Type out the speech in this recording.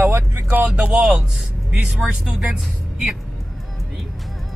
What we call the walls. These were students eat.